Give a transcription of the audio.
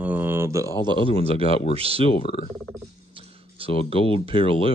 All the other ones I got were silver. So a gold parallel.